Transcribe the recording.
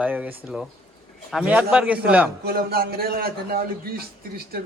ভাইও গেছিল, আমি একবার গেছিলাম। কইলাম না আঙ্গের এলাকাতে না হলে 20-30টা।